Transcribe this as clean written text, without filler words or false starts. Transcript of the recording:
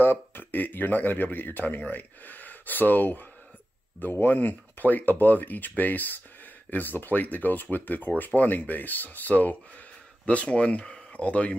Up, you're not going to be able to get your timing right. So the one plate above each base is the plate that goes with the corresponding base. So this one, although you